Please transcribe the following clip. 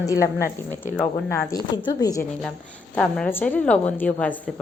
দিলাম না ডিমেতে, লবণ না দিয়ে কিন্তু ভেজে নিলাম। তা আপনারা চাইলে লবণ দিয়েও ভাজতে পারেন।